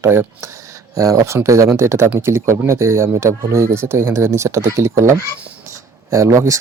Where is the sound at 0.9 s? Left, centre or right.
Right.